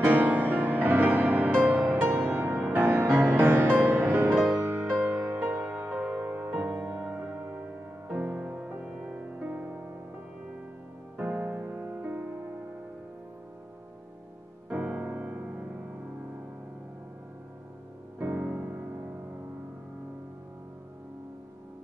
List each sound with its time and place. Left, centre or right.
0.0 s music: right
11.1 s music: right
15.0 s music: right
18.2 s music: right